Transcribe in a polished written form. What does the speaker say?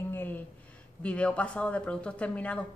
En el video pasado de productos terminados.